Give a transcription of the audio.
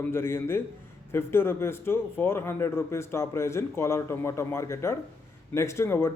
జరిగింది. ₹50 to ₹400 top price in Kolar tomato market. Next ఇంకా.